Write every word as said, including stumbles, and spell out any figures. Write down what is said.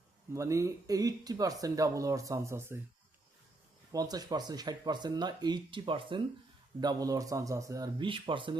মানে eighty percent double হওয়ার chance আছে। পঞ্চাশ পার্সেন্ট, ষাট পার্সেন্ট না, eighty percent double হওয়ার চান্স আছে। আর বিশ পার্সেন্ট।